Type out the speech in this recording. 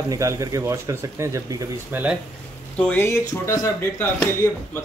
आप निकाल करके वॉश कर सकते हैं जब भी कभी स्मेल आए। तो यही एक छोटा सा अपडेट था आपके लिए।